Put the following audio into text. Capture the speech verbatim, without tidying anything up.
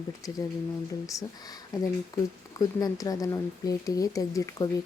ಬಿಡ್ತದೆ ಅದು ನೂಡಲ್ಸ್. ಅದನ್ನು ಕುದ್ ಕುದ್ದ ನಂತರ ಅದನ್ನು ಒಂದು ಪ್ಲೇಟಿಗೆ ತೆಗೆದಿಟ್ಕೋಬೇಕು.